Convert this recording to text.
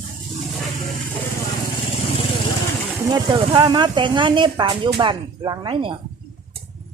เนี่ยเจอพามาแต่งงานเนปาลอยู่บ้านหลังไหนเนี่ย